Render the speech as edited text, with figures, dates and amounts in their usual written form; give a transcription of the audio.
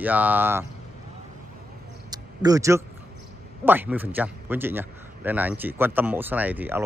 Đưa trước 70% quý anh chị nha. Nên là anh chị quan tâm mẫu xe này thì alo.